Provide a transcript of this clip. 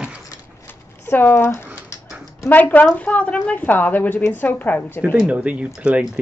So my grandfather and my father would have been so proud of me. Did they know that you played